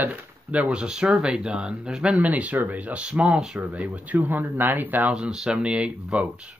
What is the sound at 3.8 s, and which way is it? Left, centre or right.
Speech, right.